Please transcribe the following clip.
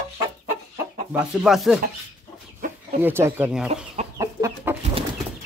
बस बस, ये चेक करें आप।